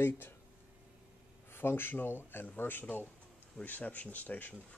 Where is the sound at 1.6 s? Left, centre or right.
Left.